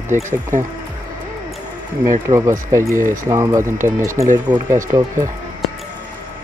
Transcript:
देख सकते हैं मेट्रो बस का ये इस्लामाबाद इंटरनेशनल एयरपोर्ट का स्टॉप है।